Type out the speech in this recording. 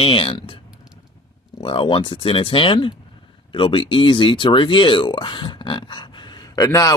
Hand. Well, once it's in his hand, it'll be easy to review. And now